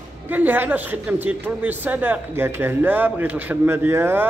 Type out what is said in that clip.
قال لها علاش خدمتي؟ طلبي الصداق. قالت له لا، بغيت الخدمة ديال.